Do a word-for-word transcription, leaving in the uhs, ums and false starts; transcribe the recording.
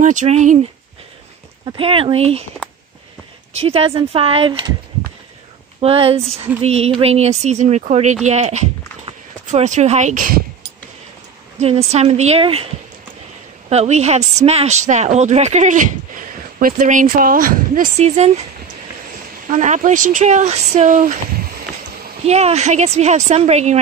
Much rain. Apparently, two thousand five was the rainiest season recorded yet for a through hike during this time of the year. But we have smashed that old record with the rainfall this season on the Appalachian Trail. So yeah, I guess we have some bragging rights.